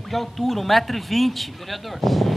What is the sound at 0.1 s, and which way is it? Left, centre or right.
Speech, centre.